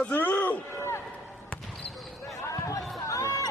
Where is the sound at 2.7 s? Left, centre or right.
Left.